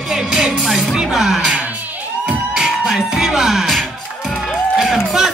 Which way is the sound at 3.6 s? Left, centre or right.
Centre.